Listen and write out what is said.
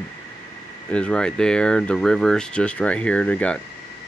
Is right there. The river's just right here. They got